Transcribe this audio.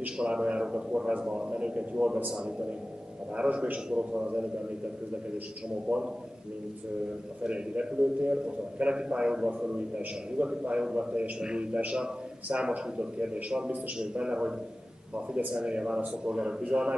Iskolába járókat, kórházba menőket jól beszállítani a városba, és akkor ott van az előbb említett közlekedési csomópont, mint a Ferihegyi repülőtér, ott van a keleti pályaudvar felújítása, a nyugati pályaudvar teljes megújítása. Számos nyitott kérdés van, biztos vagyok benne, hogy ha a Fidesz elnyeri a választópolgárok bizalmát,